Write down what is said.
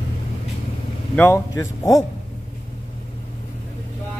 No, just whoa.